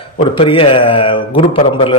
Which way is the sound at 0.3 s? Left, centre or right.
Centre.